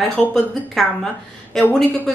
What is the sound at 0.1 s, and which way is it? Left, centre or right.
A woman's voice, centre.